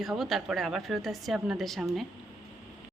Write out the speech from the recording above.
হব, তারপরে আবার ফেরত আসছি আপনাদের সামনে।